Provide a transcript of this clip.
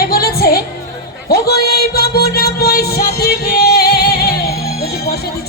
বলেছে, ওগো এই বাবুরা পয়সা দিবে। বলছি পয়সা দিচ্ছে।